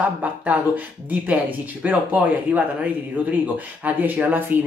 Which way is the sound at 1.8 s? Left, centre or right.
Right.